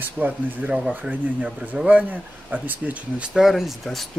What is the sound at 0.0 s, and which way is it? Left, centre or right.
Speech, right.